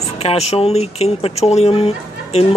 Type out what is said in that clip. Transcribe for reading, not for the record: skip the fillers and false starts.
Cash only, King Petroleum in.